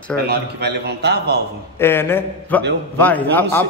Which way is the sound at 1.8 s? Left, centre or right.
Centre.